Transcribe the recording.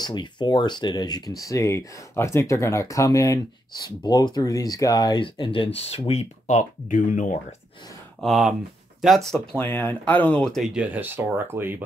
Forested, as you can see. I think they're going to come in, blow through these guys, and then sweep up due north. That's the plan. I don't know what they did historically, but